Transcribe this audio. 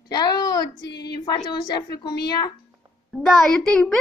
Salut, facem un selfie cu Mia? Da, eu te iubesc.